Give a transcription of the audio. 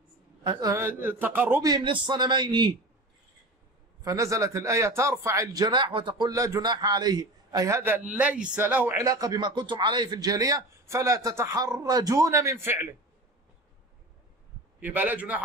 تقربهم للصنمين. فنزلت الآية ترفع الجناح وتقول لا جناح عليه، أي هذا ليس له علاقة بما كنتم عليه في الجاهلية، فلا تتحرجون من فعله. يبقى لا جناح.